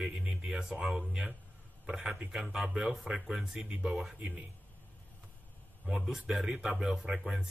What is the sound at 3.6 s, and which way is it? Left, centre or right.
Speech, centre.